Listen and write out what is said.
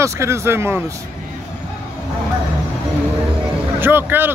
Meus queridos irmãos, eu quero.